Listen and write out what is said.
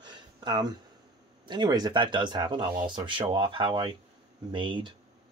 Anyways, if that does happen, I'll also show off how I made